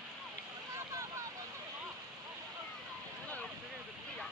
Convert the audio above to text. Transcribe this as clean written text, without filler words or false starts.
뭔가 여기 되게 근데 물이.